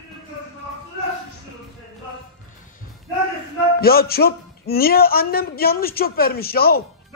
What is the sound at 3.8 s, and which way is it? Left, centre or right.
A man's voice, left.